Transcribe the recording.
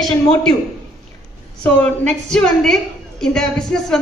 Motive. So next வந்து இந்த business வந்து.